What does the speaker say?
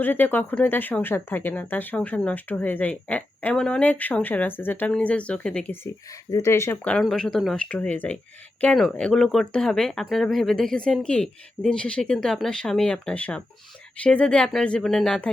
কখনোই তার সংসার থাকে না, তার সংসার নষ্ট হয়ে যায়। এমন অনেক সংসার আছে যেটা আমি নিজের চোখে দেখেছি, যেটা এসব কারণবশত নষ্ট হয়ে যায়। কেন এগুলো করতে হবে আপনারা ভেবে দেখেছেন কি? দিন শেষে কিন্তু আপনার স্বামী আপনার সব। সে যদি আপনার জীবনে না থাকে।